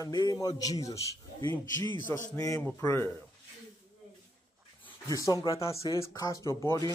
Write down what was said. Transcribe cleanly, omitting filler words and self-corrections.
Name of Jesus. In Jesus' name we pray. The songwriter says, cast your burden.